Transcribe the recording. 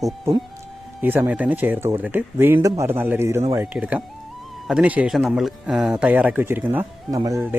ഉപ്പും ഈ സമയത്ത് തന്നെ ചേർത്ത് കൊടുത്തിട്ട് വീണ്ടും അത് നല്ല രീതിയിലൊന്ന് വഴറ്റിയെടുക്കാം. അതിനുശേഷം നമ്മൾ തയ്യാറാക്കി വെച്ചിരിക്കുന്ന നമ്മളുടെ